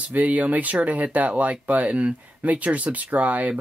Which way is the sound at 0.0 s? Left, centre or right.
Right.